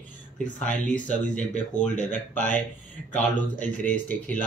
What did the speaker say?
फिर finally service game पे hold रख पाए कार्लोस अल्करेज के खिलाफ।